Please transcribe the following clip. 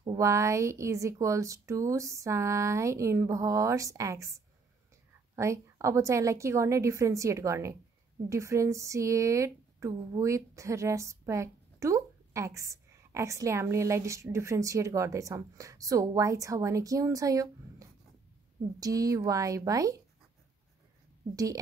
Y is equals to sine inverse x है। अब चाहिँ यसलाई के गर्ने? डिफ्रेन्सिएट गर्ने। Differentiate with respect to x. एक्सले हामीले यसलाई डिफ्रेन्सिएट गर्दैछौँ। सो why छ भने के हुन्छ यो? Dy by.